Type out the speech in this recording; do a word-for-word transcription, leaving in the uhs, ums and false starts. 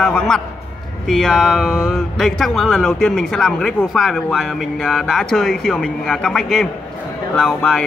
Vắng mặt. Thì uh, đây chắc cũng là lần đầu tiên mình sẽ làm một cái deck profile về bộ bài mà mình uh, đã chơi khi mà mình uh, comeback game, là bài.